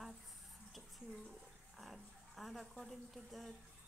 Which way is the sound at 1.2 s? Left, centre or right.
Centre.